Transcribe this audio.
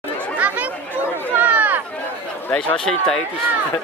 Deze was synthetisch.